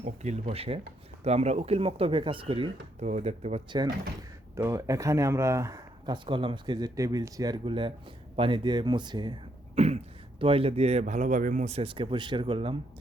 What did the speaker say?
উকিল বসে। তো আমরা উকিল মক্তবে কাজ করি। তো দেখতে পাচ্ছেন, তো এখানে আমরা কাজ করলাম আজকে, যে টেবিল চেয়ারগুলো পানি দিয়ে মুছে, তোয়ালে দিয়ে ভালোভাবে মুছে আজকে পরিষ্কার করলাম।